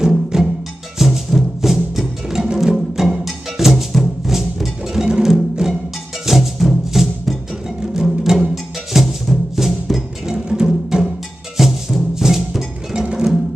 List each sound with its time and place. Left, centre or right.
0.0 s music: centre
6.2 s music: centre
10.2 s music: centre
11.5 s cowbell: centre
13.0 s music: centre